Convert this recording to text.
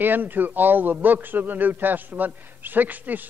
Into all the books of the New Testament, 60.